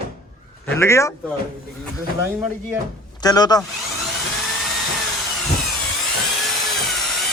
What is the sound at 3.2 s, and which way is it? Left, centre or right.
Speech, centre.